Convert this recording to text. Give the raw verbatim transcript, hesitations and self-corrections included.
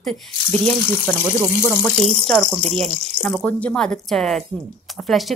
பிரியாணிக்கு யூஸ் பண்ணும்போது ரொம்ப ரொம்ப டேஸ்ட்டாக இருக்கும் பிரியாணி. நம்ம கொஞ்சமாக அதுக்கு ஃப்ளஷ்.